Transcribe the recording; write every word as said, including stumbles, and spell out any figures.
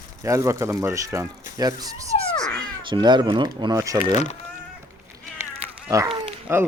Gel bakalım Barışkan. Gel pis pis pis pis. Şimdi ver bunu. Onu açalım. Al. Al.